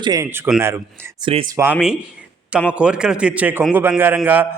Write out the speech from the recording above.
చేయించుకున్నారు. శ్రీ స్వామి తమ కోరికలు తీర్చే కొంగు బంగారంగా.